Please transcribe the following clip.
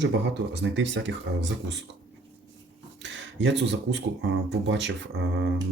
Багато знайти всяких закусок. Я цю закуску побачив.